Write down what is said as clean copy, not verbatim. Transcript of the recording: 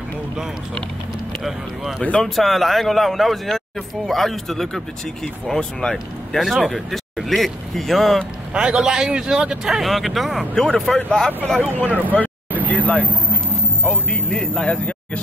Moved on, so that's really why. But sometimes, like, I ain't gonna lie, when I was a young fool, I used to look up to Chief Keef on some like, damn, this nigga lit, he young. I ain't gonna lie, he was young and tight. Young and dumb. He was the first, like, I feel like he was one of the first to get like OD lit, like as a young.